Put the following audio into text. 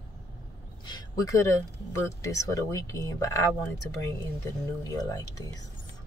We could have booked this for the weekend, but I wanted to bring in the new year like this.